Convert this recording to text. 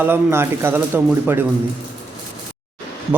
నాటి కథలతో ముడిపడి ఉంది.